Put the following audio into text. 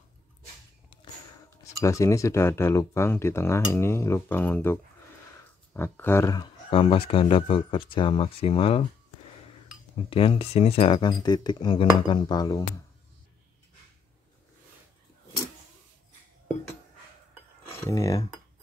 Sebelah sini sudah ada lubang di tengah, ini lubang untuk agar kampas ganda bekerja maksimal. Kemudian di sini saya akan titik menggunakan palu. Ini ya.